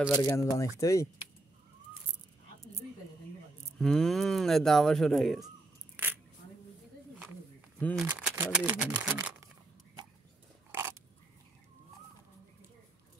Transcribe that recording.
এবার কেন জানিস তুই? এই তো আবার শুরু হয়ে গেছে। তাহলেই।